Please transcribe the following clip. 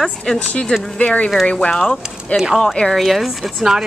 And she did very, very well in all areas. It's not